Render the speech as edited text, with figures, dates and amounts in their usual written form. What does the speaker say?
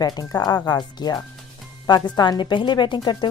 Batting का आगाज़ किया। पाकिस्तान ने पहले बैटिंग करते।